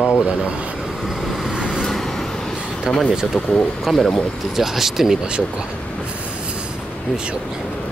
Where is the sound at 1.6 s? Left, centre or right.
Centre.